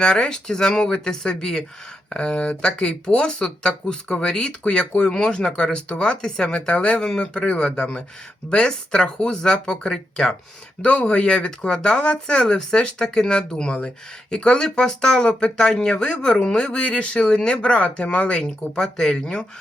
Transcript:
Нарешті замовити собі такий посуд, таку сковорідку, якою можна користуватися металевими приладами без страху за покриття. Довго я відкладала це, але все ж таки надумали. І коли постало питання вибору, ми вирішили не брати маленьку пательню.